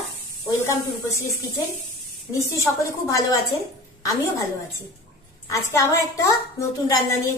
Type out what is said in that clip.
Welcome to Rupashree's kitchen. নিশ্চয়ই সকলে খুব ভালো আছেন, আমিও ভালো আছি। আজকে আবার একটা নতুন রান্না নিয়ে।